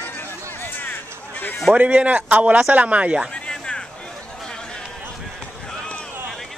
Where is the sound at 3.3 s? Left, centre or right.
Centre.